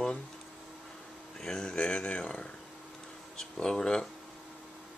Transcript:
One. Yeah, there they are. Let's blow it up.